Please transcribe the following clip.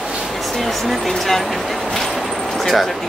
इसमें 3-4 घंटे। अच्छा।